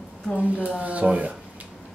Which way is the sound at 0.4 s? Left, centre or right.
Right.